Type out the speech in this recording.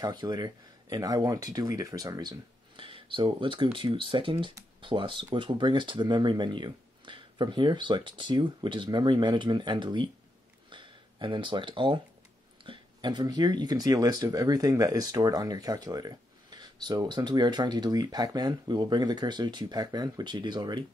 Calculator, and I want to delete it for some reason. So let's go to second plus, which will bring us to the memory menu. From here, select 2, which is memory management and delete, and then select all. And from here, you can see a list of everything that is stored on your calculator. So since we are trying to delete Pac-Man, we will bring the cursor to Pac-Man, which it is already.